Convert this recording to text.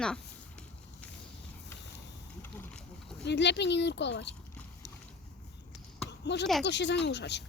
No. Więc lepiej nie nurkować. Może Tak. tylko się zanurzać.